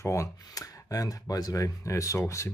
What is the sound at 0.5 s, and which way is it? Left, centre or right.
Speech, left.